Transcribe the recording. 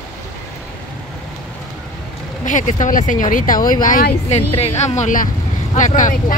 Vaya que estaba la señorita hoy, va, y le entregamos la cajuela.